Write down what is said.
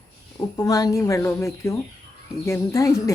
ഉപ്പുമാങ്ങയും വെള്ളവും വയ്ക്കും. എന്താ ഇതിന്റെ?